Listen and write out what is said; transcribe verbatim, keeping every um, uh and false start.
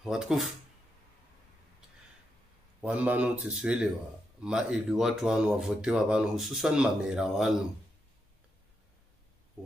Watukufu wambano tisuelewa maeli watu wanu wavotewa vanu hususan mamera wanu.